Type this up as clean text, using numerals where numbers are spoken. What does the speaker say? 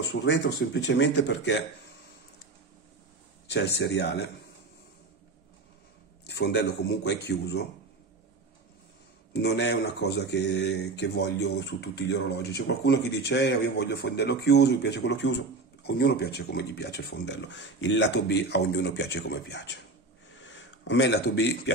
Sul retro semplicemente perché c'è il seriale, il fondello comunque è chiuso, non è una cosa che voglio su tutti gli orologi. C'è qualcuno che dice: io voglio il fondello chiuso, mi piace quello chiuso. Ognuno piace come gli piace il fondello. Il lato B a ognuno piace come piace. A me il lato B piace.